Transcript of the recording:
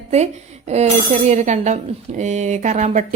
ചെറിയൊരു കണ്ടം കറാമ്പട്ടി.